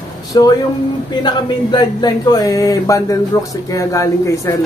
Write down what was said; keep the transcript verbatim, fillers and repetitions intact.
So yung pinaka main bloodline ko eh Vandenbroek, kaya galing kay Sir.